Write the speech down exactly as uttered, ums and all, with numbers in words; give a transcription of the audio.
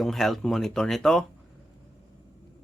Yung health monitor nito.